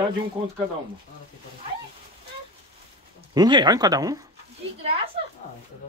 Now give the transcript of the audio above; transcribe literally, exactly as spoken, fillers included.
De um conto cada uma. Um real em cada um? De graça?